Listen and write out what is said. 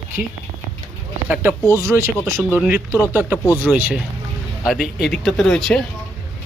একটা পোজ রয়েছে, কত সুন্দর নৃত্যরত একটা পোজ রয়েছে। আর এদিকটাতে রয়েছে।